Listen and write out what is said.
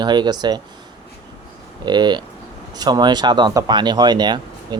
হয়ে গেছে। এ সময় সাধারণত পানি হয় না।